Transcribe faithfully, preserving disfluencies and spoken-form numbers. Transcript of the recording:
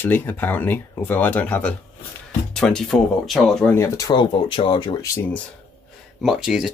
Apparently, although I don't have a twenty-four volt charger, I only have a twelve volt charger, which seems much easier.